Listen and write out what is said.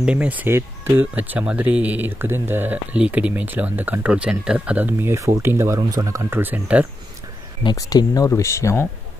ரெண்டையுமே சேர்த்து வச்ச மாதிரி இருக்குது இந்த லீக்கட் இமேஜில் வந்து கண்ட்ரோல் சென்டர், அதாவது MIUI 14 வரும்னு சொன்ன control centre. Next இன்னொரு விஷயம்.